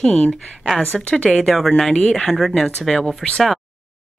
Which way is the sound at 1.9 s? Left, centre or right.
Left.